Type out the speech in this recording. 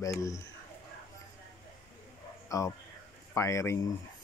Of firing.